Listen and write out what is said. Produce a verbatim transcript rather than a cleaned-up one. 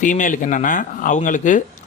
ஃபீமேலுக்கு என்னென்னா அவங்களுக்கு.